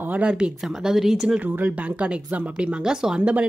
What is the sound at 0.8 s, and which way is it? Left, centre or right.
Speech, centre.